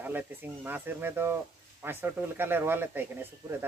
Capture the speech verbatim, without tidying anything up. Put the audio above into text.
Ale tising masir me do पाँच सौ to लेका ले रोआ ले तय कने सुपुरे।